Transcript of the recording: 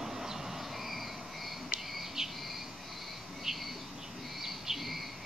(no speech)